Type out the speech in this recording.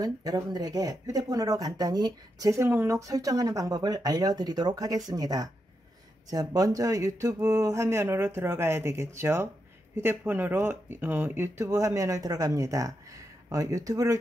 여러분들에게 휴대폰으로 간단히 재생 목록 설정하는 방법을 알려드리도록 하겠습니다. 자, 먼저 유튜브 화면으로 들어가야 되겠죠. 휴대폰으로 유튜브 화면을 들어갑니다. 유튜브를